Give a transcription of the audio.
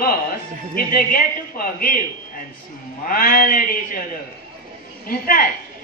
Because if they get to forgive and smile at each other. In fact,